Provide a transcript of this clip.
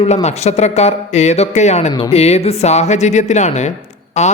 നക്ഷത്രക്കാർ ഏതൊക്കെയാണെന്നും ഏത് സാഹചര്യത്തിലാണ് ആ